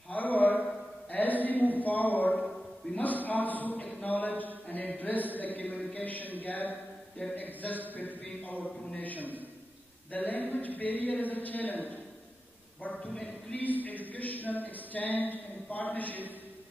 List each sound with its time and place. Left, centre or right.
0.1 s a sound: left
2.9 s speech: left
12.8 s speech: left
13.1 s speech: centre
13.6 s speech: left